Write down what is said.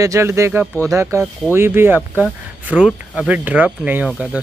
Result देगा, पौधा का कोई भी आपका फ्रूट अभी ड्रॉप नहीं होगा।